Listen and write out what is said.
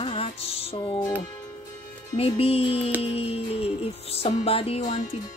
Much. So maybe if somebody wanted